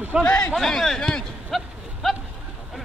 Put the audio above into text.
Change!